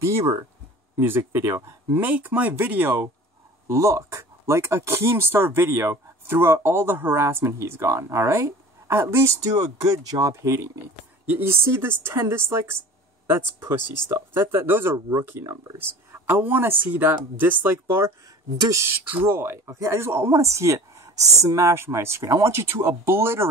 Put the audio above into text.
Bieber music video. Make my video look like a Keemstar video throughout all the harassment he's gone, alright? At least do a good job hating me. You see this 10 dislikes? That's pussy stuff. Those are rookie numbers. I want to see that dislike bar destroy, okay? I want to see it smash my screen. I want you to obliterate.